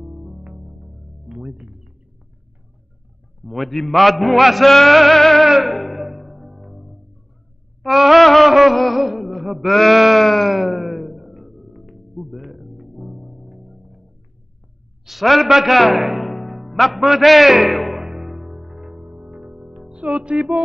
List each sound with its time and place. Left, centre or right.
0.2 s music: right
3.4 s a sound: centre
12.9 s music: centre
15.0 s music: centre
17.0 s a man's voice: centre
18.0 s music: centre; by 20.6 s right